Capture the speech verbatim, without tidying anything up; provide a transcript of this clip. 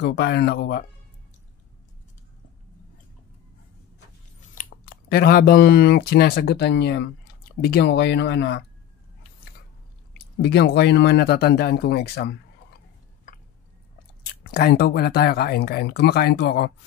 Kung paano nakuha. Pero habang sinasagutan niya, bigyan ko kayo ng ano ah, bigyan ko kayo ng mga natatandaan kong exam. Kain pa pala tayo, kain, kain. Kumakain po ako.